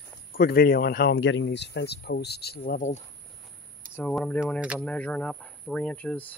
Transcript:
Quick video on how I'm getting these fence posts leveled. So what I'm doing is I'm measuring up 3 inches.